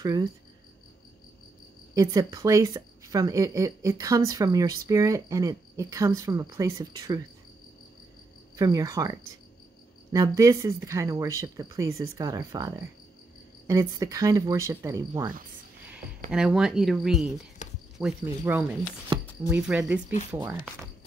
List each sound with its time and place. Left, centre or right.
0.0 s a woman's voice: centre
2.0 s a woman's voice: centre
8.5 s a woman's voice: centre
10.1 s a woman's voice: centre
16.3 s speech: centre
17.6 s a sound: left
17.9 s a woman's voice: centre
19.1 s a sound: right
19.4 s a woman's voice: centre